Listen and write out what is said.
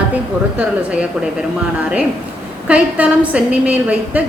எல்லாத்தையும் பொறுத்தருள் செய்யக்கூடிய பெருமானாரே, கைத்தலம் சென்னிமேல் வைத்த.